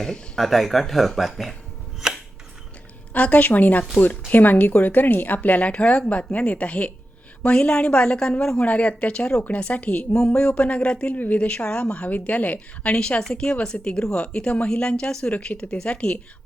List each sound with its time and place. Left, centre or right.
0.3 s speech: centre
3.1 s speech: left
8.6 s speech: left
10.2 s speech: centre
11.1 s speech: left